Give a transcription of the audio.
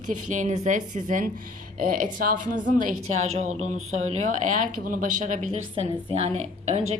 Pozitifliğinize sizin etrafınızın da ihtiyacı olduğunu söylüyor. Eğer ki bunu başarabilirseniz, yani önce